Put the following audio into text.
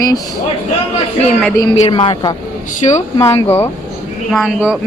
Bilmediğim bir marka. Şu Mango. Mango.